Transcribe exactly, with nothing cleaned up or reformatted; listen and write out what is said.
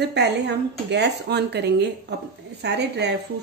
सबसे पहले हम गैस ऑन करेंगे, सारे ड्राई फ्रूट्स।